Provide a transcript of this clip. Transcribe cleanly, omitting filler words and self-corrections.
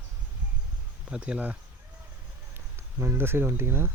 பார்த்தீங்களா? நம்ம இந்த சைடு வந்துட்டிங்கன்னா.